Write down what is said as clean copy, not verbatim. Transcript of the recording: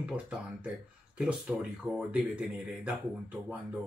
Importante che lo storico deve tenere da conto quando